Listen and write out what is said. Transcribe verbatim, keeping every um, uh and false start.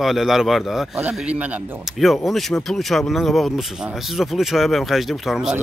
Ailələr var da. Bana biri mənəm də o. Yox, on üç min pul üç ay bundan qabaq udmusunuz. Hə. Siz o pulu üç aya bəyəm xərcləyib qurtarmısınız.